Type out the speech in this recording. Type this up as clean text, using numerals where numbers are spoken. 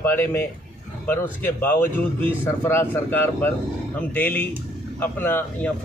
पाड़े में, पर उसके बावजूद भी सरफराज सरकार पर हम डेली अपना यहाँ।